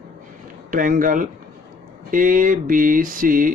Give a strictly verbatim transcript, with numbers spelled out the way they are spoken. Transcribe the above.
Triangle A B C.